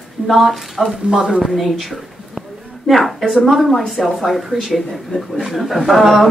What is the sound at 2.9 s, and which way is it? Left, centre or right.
A woman's voice, centre.